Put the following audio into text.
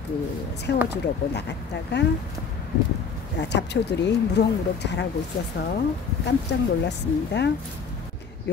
세워주려고 나갔다가 잡초들이 무럭무럭 자라고 있어서 깜짝 놀랐습니다.